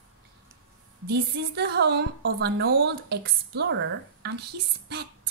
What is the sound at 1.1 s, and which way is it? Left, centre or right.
A woman's voice, right.